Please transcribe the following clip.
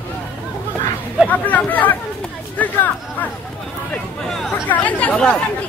Api, api, tiga.